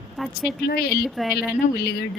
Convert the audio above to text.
పచ్చట్లో ఎల్లిపాయలను, ఉల్లిగడ్డలు.